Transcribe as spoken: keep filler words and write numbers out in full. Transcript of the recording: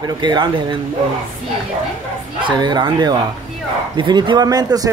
Pero qué grande se ven. Sí, se ve grande, va. Definitivamente se